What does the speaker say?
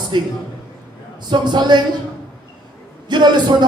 Thing. So, Mr. Leng, you know, listen.